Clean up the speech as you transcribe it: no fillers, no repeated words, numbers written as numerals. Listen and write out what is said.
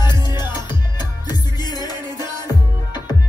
Ya. Düştük yine yeniden.